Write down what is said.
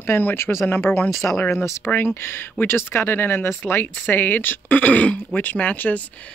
Which was a #1 seller in the spring. We just got it in this light sage, which matches.